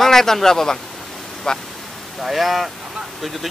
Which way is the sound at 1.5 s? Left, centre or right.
Left.